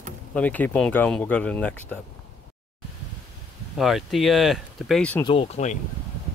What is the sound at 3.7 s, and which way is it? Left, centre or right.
Speech, centre.